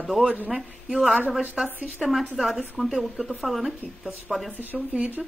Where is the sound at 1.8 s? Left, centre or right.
Centre.